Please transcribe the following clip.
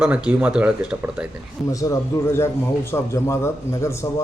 ನಾನು ಕಿವಿ ಮಾತು ಹೇಳೋಕ್ಕೆ ಇಷ್ಟಪಡ್ತಾ ಇದ್ದೀನಿ. ನಮ್ಮ ಹೆಸರು ಅಬ್ದುಲ್ ರಜಾಕ್ ಮಹಬೂಬ್ ಸಾಬ್ ಜಮಾದಾರ್, ನಗರಸಭಾ.